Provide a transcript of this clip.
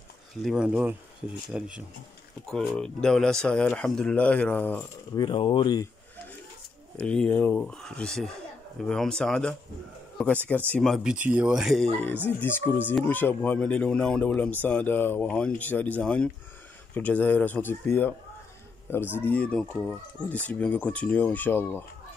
Liba ndo, sijitalisha. Ko daula sa ya alhamdulillah, ra vira ori, risi, ebe msaada. Wakati kartsi ma habitué wa zi discours zinu, sha Mohamed leo unaonda ula msaada wa hanyu, jitihadi za hanyu. Ko jaza hera sontsi pia. Arzidi, donc, o distribution nge continuer, inshallah.